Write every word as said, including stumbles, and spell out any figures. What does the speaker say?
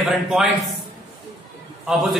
Different points opposite.